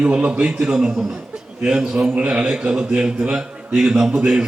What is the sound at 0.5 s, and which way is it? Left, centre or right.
A man's voice, centre.